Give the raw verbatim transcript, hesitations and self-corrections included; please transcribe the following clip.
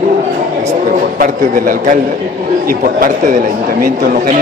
Este, por parte del alcalde y por parte del ayuntamiento en lo general.